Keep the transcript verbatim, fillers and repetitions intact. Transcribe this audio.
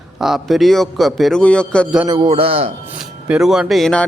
ఆ పెరుగు యొక్క పెరుగు యొక్క ధ్వని కూడా, పెరుగు అంటే ఈనాటి.